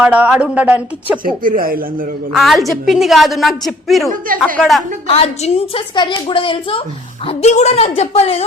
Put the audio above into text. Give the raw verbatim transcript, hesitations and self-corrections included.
ఆడ ఆడు ఉండడానికి చెప్పు. చెప్పిర్రు వీళ్ళందరూ ఒకళ్ళు. వాళ్ళు చెప్పింది కాదు, నాకు చెప్పిర్రు. అక్కడ ఆ జిన్సెస్ కరియర్ కూడా తెలుసు, అది కూడా నాకు చెప్పలేదు.